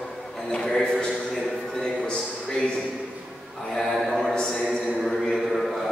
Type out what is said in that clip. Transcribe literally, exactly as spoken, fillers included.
And the very first clinic, clinic was crazy. I had Omar Sins and Maria.